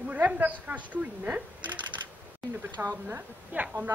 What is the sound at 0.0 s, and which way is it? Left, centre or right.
A woman's voice, right.